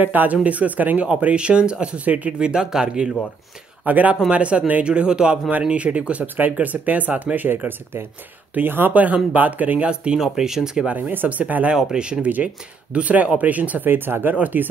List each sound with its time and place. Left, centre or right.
0.0 s speech: right
1.0 s speech: right
2.3 s speech: centre
3.8 s speech: right
6.2 s speech: right
7.5 s speech: right
9.8 s speech: centre
11.0 s speech: right
11.7 s speech: centre; by 13.8 s right
13.8 s speech: right
14.3 s speech: right